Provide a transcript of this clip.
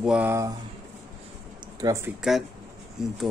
Buah graphic card untuk.